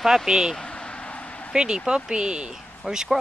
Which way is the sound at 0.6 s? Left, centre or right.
Centre.